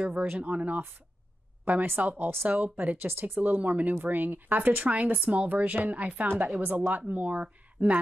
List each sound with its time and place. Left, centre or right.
0.1 s speech: right